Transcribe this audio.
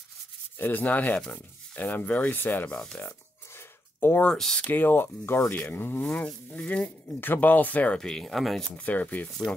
It has not happened, and I'm very sad about that. Or Scale Guardian. Cabal Therapy. I'm gonna need some therapy if we don't.